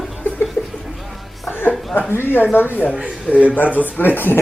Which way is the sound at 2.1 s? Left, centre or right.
Left.